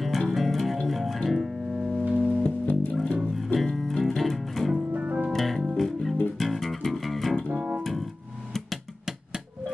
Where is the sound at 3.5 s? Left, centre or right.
Centre.